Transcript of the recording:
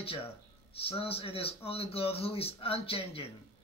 Nature, since it is only God who is unchanging.